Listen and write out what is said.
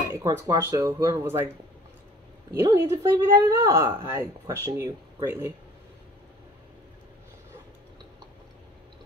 Acorn squash, so whoever was like, you don't need to flavor that at all, I question you greatly.